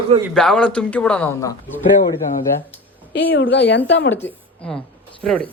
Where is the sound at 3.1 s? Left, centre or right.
Left.